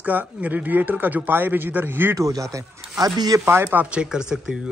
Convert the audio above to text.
का रेडिएटर का जो पाइप है जिधर हीट हो जाता है, अभी ये पाइप आप चेक कर सकते हो।